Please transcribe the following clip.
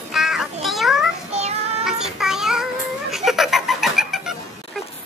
어때요? 맛있어요?